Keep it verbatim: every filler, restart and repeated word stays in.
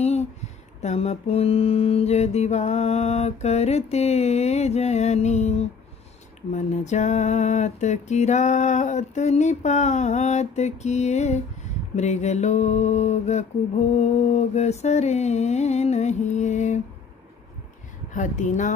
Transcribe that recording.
तमपुंज दिवाकर तेजयनी। मन जात किरात निपात किए, मृगलोग कुभोग सरे नहीं। हतिना।